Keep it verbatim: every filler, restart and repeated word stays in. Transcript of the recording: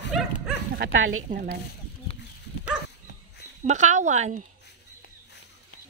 Nakatali naman. Bakawan.